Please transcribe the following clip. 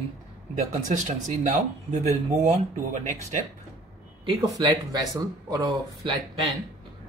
The consistency. Now we will move on to our next step. Take a flat vessel or a flat pan.